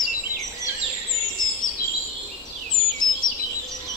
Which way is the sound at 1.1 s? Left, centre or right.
Left.